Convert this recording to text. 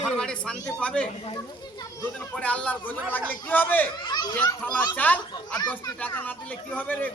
ঘর বাড়ি শান্তি পাবে? দুদিন পরে আল্লাহর গজব লাগলে কি হবে? এক থালা চাল আর 10টি টাকা না দিলে কি হবে রে?